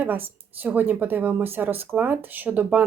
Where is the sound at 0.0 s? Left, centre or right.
Right.